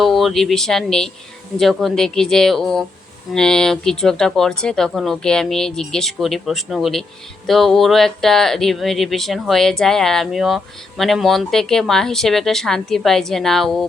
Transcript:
ও revision নেই। যখন দেখি যে ও কিছু একটা করছে, তখন ওকে আমি জিজ্ঞেস করি প্রশ্নগুলি। তো ওরও একটা রিভিশন হয়ে যায়, আর আমিও মানে মন থেকে মা হিসেবে একটা শান্তি পাই যে না, ও।